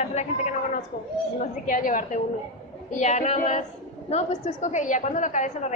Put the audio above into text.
La gente que no conozco. No sé si quieras llevarte uno. Y ya nada más. No, pues tú escoge y ya cuando lo acabes se lo.